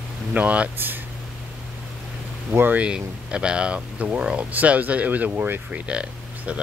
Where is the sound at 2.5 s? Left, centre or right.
Right.